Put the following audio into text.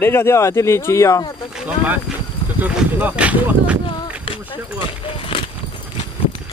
Deb zog thiab thiaj li tsis yog.